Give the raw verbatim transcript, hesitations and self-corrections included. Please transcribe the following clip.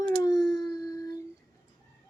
Moron.